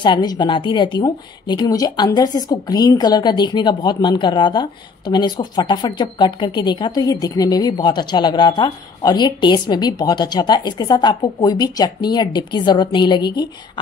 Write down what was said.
Sandwich बनाती रहती हूँ, लेकिन मुझे अंदर से इसको ग्रीन कलर का देखने का बहुत मन कर रहा था, तो मैंने इसको फटाफट जब कट करके देखा तो ये दिखने में भी बहुत अच्छा लग रहा था और ये टेस्ट में भी बहुत अच्छा था। इसके साथ आपको कोई भी चटनी या डिप की जरूरत नहीं लगेगी।